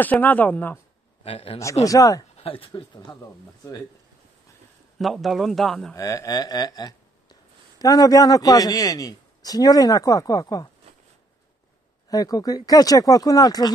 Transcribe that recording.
Questa è una donna. È una Scusa, donna. Questa è una donna, sapete? No, da lontano. Piano piano qua. Vieni, vieni. Signorina, qua, qua, qua. Ecco qui. Che c'è qualcun altro?